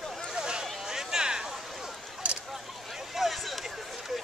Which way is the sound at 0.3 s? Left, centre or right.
Centre.